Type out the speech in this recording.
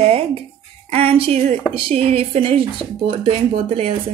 Leg, and she finished doing both the layers.